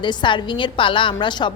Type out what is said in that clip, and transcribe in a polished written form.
সার্ভিংয়ের পালা, আমরা সবাই।